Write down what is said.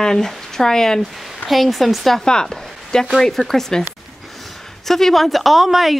And try and hang some stuff up, decorate for Christmas. Sophie wants all my